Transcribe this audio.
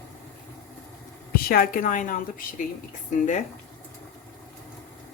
Pişerken aynı anda pişireyim ikisini de.